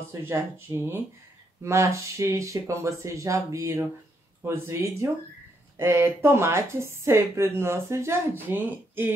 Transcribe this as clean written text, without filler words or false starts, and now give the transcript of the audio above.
Nosso jardim, maxixe, como vocês já viram os vídeos, tomate sempre no nosso jardim e